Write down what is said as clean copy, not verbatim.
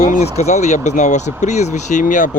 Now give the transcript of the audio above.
Ви мені сказали, я би знав ваше прізвище, ім'я.